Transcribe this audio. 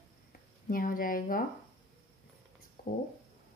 यहाँ हो जाएगा इसको।